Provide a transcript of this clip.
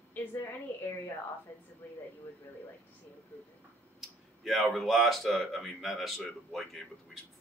Is there any area offensively that you would really like to see improvement? Yeah, over the last, I mean, not necessarily the Beloit game, but the weeks